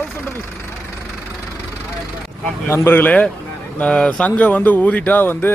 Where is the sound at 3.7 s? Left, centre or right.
Centre.